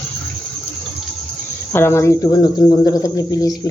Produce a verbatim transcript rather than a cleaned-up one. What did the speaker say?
আর আমার ইউটিউবের নতুন বন্ধুরা থাকলে প্লিজ।